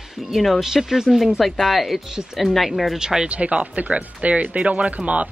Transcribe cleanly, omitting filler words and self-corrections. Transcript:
You know, shifters and things like that, it's just a nightmare to try to take off the grips. They don't want to come off.